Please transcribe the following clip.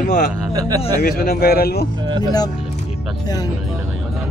Mo ah. Namiss mo ng viral mo? Hindi na. Yan.